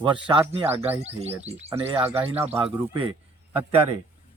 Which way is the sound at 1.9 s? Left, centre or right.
Centre.